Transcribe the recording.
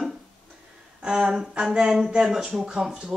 And then they're much more comfortable.